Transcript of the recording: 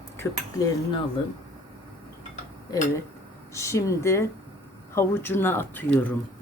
Köpüklerini alın. Evet. Şimdi havucunu atıyorum.